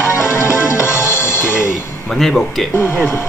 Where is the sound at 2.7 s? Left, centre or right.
Left.